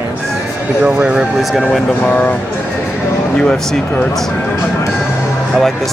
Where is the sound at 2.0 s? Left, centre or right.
Left.